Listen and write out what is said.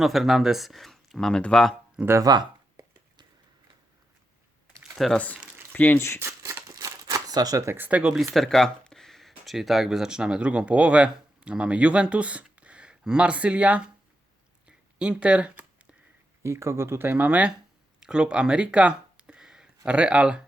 Fernandes. Mamy 2-2. Teraz 5 saszetek z tego blisterka, czyli tak jakby zaczynamy drugą połowę. Mamy Juventus, Marsylia, Inter i kogo tutaj mamy? Club America, Real.